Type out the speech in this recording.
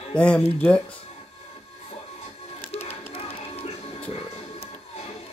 Damn you, Jax.